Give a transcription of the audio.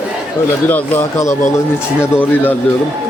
Böyle biraz daha kalabalığın içine doğru ilerliyorum.